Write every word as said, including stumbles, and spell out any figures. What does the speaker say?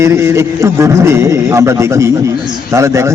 একটু গভীরে আমরা দেখি, তাহলে দেখা।